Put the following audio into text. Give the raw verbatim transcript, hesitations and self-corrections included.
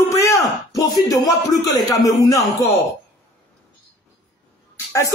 Guadeloupéens profitent de moi plus que les Camerounais encore. Est-ce